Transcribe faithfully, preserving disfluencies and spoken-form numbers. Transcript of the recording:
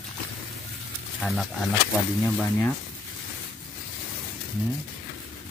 Anak-anak padinya banyak. Hmm.